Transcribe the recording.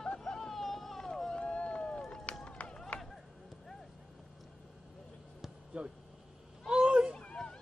Joey.